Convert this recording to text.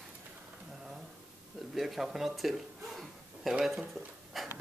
Ja, det blir kanske något till. Jag vet inte.